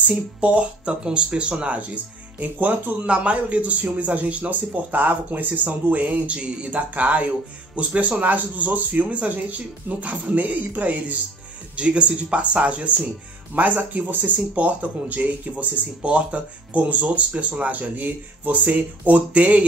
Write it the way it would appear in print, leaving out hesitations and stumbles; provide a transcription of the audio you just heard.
Se importa com os personagens. Enquanto na maioria dos filmes a gente não se importava, com exceção do Andy e da Kyle, os personagens dos outros filmes a gente não tava nem aí pra eles, diga-se de passagem assim. Mas aqui você se importa com o Jake, você se importa com os outros personagens ali, você odeia.